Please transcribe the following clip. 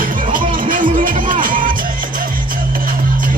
బాబు, ముందు పెట్టమ్మా.